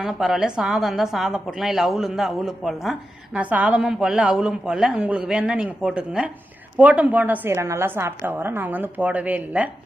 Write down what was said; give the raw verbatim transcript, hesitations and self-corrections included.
பரவாயில்ல. சாதம் இருந்தால் சாதம் போடலாம், இல்லை அவுள் இருந்தால் அவுள் போடலாம். நான் சாதமும் போடல, அவுளும் போடல. உங்களுக்கு வேணும்னா நீங்கள் போட்டுக்குங்க. போட்டும் போண்டா செய்யலாம், நல்லா சாப்பிட்டா வரும். நான் வந்து போடவே இல்லை.